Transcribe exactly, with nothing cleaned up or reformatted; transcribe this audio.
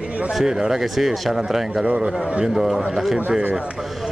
Sí, la verdad que sí, ya al entrar en calor, viendo a la gente.